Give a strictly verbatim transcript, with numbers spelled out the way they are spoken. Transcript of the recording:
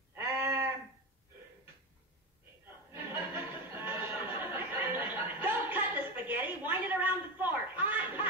Um. Don't cut the spaghetti. Wind it around the fork.